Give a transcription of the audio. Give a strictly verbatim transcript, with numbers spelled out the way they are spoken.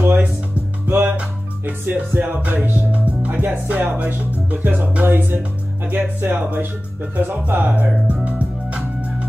Choice, but except salvation. I got salvation because I'm blazing. I got salvation because I'm fire.